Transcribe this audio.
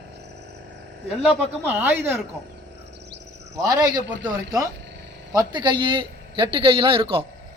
எல்லா பக்கமும் ஆயுதம் இருக்கும். வாராகியை பொறுத்த வரைக்கும் 10 கை 8 கையெல்லாம் இருக்கும்.